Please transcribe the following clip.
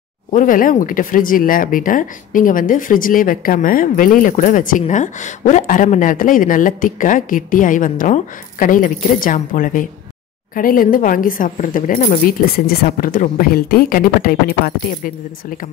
ஒருவேளை உங்ககிட்ட ஃப்ரிட்ஜ் இல்லை அப்படின்னா நீங்கள் வந்து ஃப்ரிட்ஜ்லேயே வைக்காமல் வெளியில் கூட வச்சிங்கன்னா ஒரு அரை மணி நேரத்தில் இது நல்லா திக்காக கெட்டியாகி வந்துடும், கடையில் விற்கிற ஜாம் போலவே. கடையிலேருந்து வாங்கி சாப்பிட்றத விட நம்ம வீட்டில் செஞ்சு சாப்பிட்றது ரொம்ப ஹெல்த்தி. கண்டிப்பாக ட்ரை பண்ணி பார்த்துட்டு எப்படி இருந்ததுன்னு சொல்லி கமெண்ட்.